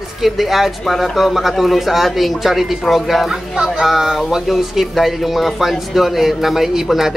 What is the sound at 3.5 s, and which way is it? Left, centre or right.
Speech, right.